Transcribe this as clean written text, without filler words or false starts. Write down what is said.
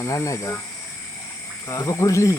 नाही का? कुर्ली.